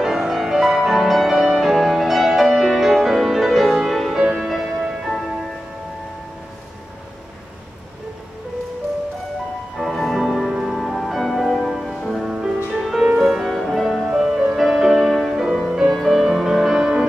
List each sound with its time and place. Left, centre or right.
0.0 s music: centre
9.8 s music: centre
13.8 s music: centre